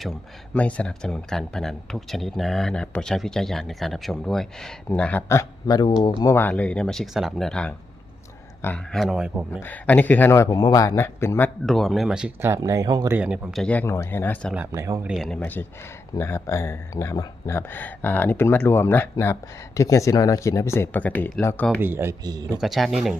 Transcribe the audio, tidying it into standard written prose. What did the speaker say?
ชม ไม่สนับสนุนการพนันทุกชนิดนะโปรดใช้วิจารณญาณในการรับชมด้วยนะครับอ่ะมาดูเมื่อวานเลยเนี่ยมาชิกสลับแนวทาง ฮานอยผมเนี่ยอันนี้คือฮานอยผมเมื่อวานนะเป็นมัดรวมเนี่ยมาชิกสำหรับในห้องเรียนเนี่ยผมจะแยกหน่อยให้นะสำหรับในห้องเรียนเนี่ยมาชิกนะครับนะครับเนาะนะครับอันนี้เป็นมัดรวมนะครับที่เขียนสีน้อยน้อยขีดนะพิเศษปกติแล้วก็ VIP ลูกชาตินี่1